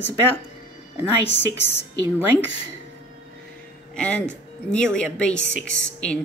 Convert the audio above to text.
It's about an A6 in length and nearly a B6 in